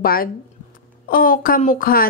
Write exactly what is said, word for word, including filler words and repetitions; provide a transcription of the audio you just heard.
Hubad o kamukha.